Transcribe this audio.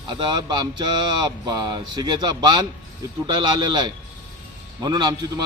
आता आमच्या शिगेचा बांध हे तुटायला आलेला आहे, म्हणून आमची तुम्हाला.